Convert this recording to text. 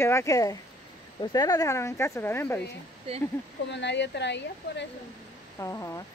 Que va que ustedes la dejaron en casa también, ¿va, bicho? Sí. Como nadie traía, por eso. Ajá.